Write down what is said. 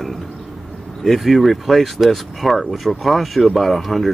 If you replace this part, which will cost you about $100.